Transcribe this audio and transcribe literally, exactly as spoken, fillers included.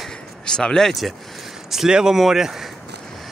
Представляете? Слева море.